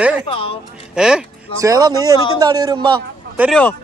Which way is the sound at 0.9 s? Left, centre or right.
Centre.